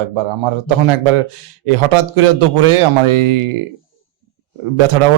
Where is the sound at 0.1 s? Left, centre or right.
Right.